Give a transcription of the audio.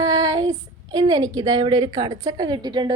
Guys, ഇന്ന് എനിക്കിതാ ഇവിടെ ഒരു കടച്ചക്ക കിട്ടിയിട്ടുണ്ട്.